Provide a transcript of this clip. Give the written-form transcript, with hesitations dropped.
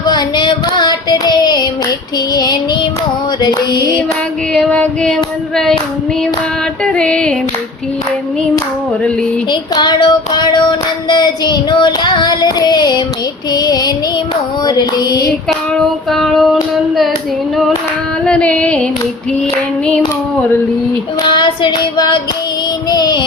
One વાટ રે, મીઠી એની મોરલી. વાગે વાગે વનરાયુની વાટ રે, મીઠી એની મોરલી. કાળો કાળો નંદજીનો લાલ રે, મીઠી એની મોરલી. કાળો કાળો નંદજીનો લાલ રે, મીઠી એની મોરલી. વાસળી વાગીને.